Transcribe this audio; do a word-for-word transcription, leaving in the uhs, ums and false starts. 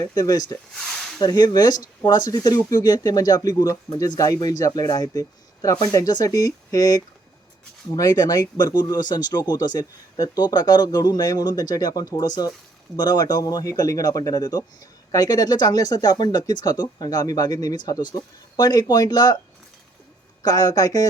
ते वेस्ट आहे. तर हे वेस्ट कोणासाठी तरी उपयोगी आहे, ते म्हणजे आपली गुरं, म्हणजेच गाई बैल जे आपल्याकडे आहेत ते. तर आपण त्यांच्यासाठी हे एक उन्हाळी त्यांनाही भरपूर सनस्ट्रोक होत असेल तर तो प्रकार घडू नये म्हणून त्यांच्यासाठी आपण थोडंसं बरं वाटावं म्हणून हे कलिंगड आपण त्यांना देतो. काही काही त्यातले चांगले असतात ते आपण नक्कीच खातो, कारण का आम्ही बागेत नेहमीच खात असतो. पण एक पॉईंटला काय काय काय.